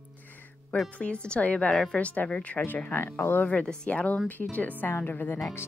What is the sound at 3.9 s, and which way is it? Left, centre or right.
Speech, left.